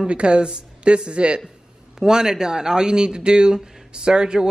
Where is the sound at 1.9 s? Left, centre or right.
Centre.